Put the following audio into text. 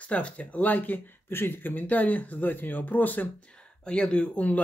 Ставьте лайки, пишите комментарии, задавайте мне вопросы. Я даю онлайн.